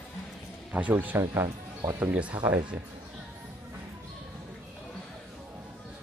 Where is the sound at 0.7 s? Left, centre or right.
Right.